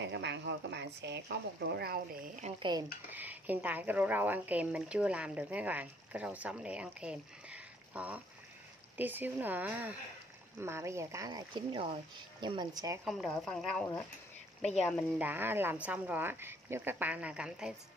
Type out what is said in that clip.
Các bạn, hồi các bạn sẽ có một rổ rau để ăn kèm. Hiện tại cái rổ rau ăn kèm mình chưa làm được nha các bạn, cái rau sống để ăn kèm đó. Tí xíu nữa mà bây giờ cá là chín rồi, nhưng mình sẽ không đợi phần rau nữa. Bây giờ mình đã làm xong rồi á. Nếu các bạn nào cảm thấy